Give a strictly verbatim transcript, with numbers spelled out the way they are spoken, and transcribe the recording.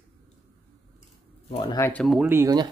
Ngọn hai chấm bốn ly cơ nhá.